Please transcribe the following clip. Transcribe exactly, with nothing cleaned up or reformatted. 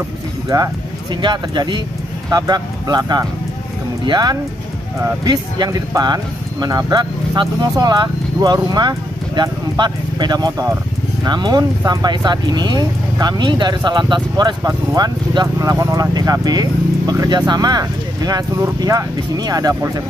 Berfungsi juga sehingga terjadi tabrak belakang. Kemudian bis yang di depan menabrak satu musola, dua rumah, dan empat sepeda motor. Namun sampai saat ini kami dari Satlantas Polres Pasuruan sudah melakukan olah T K P bekerja sama dengan seluruh pihak. Di sini ada Polsek.